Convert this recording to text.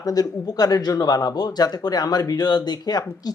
আপনাদের উপকারের জন্য বানাবো, যাতে করে আমার ভিডিও দেখে আপনি।